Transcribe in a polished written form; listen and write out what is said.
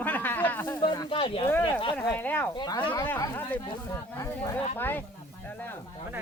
เบิ้ลก็เดี๋ยว เออเพิ่นให้แล้ว ไปแล้วไปบุญ เออไปแล้ว